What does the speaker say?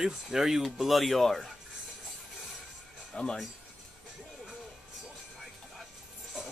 You? There you bloody are. Come on.